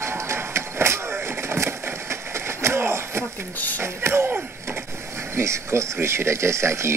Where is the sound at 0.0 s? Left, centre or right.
Right.